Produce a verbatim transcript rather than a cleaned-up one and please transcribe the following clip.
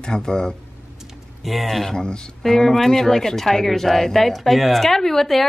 How the Yeah. these ones. They remind me of like a tiger's eye. That, Yeah. That's gotta be what they are.